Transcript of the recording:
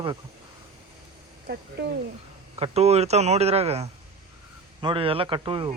ಬೇಕು. ಕಟ್ಟು. ಕಟ್ಟು ಇರ್ತಾವ ನೋಡಿದ್ರಾಗ. ನೋಡಿ, ಎಲ್ಲ ಕಟ್ಟು ಇವು.